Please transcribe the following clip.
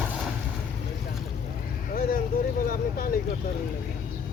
ওই দেন দড়ি বলে আপনি টানই করতে পারেন না।